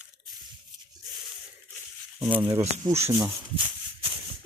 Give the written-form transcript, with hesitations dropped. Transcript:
Вона не розпушена.